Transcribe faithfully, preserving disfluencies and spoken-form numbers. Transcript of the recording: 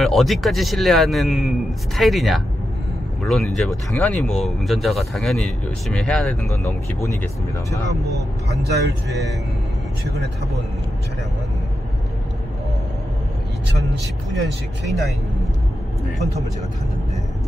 어디까지 신뢰하는 스타일이냐. 물론 이제 뭐 당연히 뭐 운전자가 당연히 열심히 해야 되는 건 너무 기본이겠습니다만. 제가 뭐 반자율 주행 최근에 타본 차량은 어, 이천십구 년식 케이 나인 네. 퀀텀을 제가 탔는데.